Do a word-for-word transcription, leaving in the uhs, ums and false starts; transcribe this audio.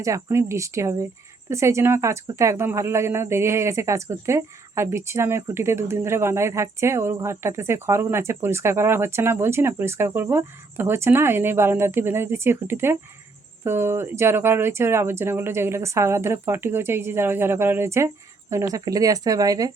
এখনই বৃষ্টি হবে। তো সেই জন্য আমার কাজ করতে একদম ভালো লাগে না, দেরি হয়ে গেছে কাজ করতে। আর বিচ্ছিলাম খুঁটিতে দুদিন ধরে বাঁধাই থাকছে, ওর ঘরটাতে সে খড়গুলো আছে, পরিষ্কার করা হচ্ছে না, বলছি না পরিষ্কার করব তো হচ্ছে না, এই জন্য বারান্দাতে বেঁধে দিচ্ছি খুঁটিতে। তো জড়ো করা রয়েছে ওর আবর্জনাগুলো, যেগুলোকে সারা রাত ধরে পটি করেছে, এই যে জড়ো জড়ো করা রয়েছে, ওই সব ফেলে দিয়ে আসতে হবে বাইরে।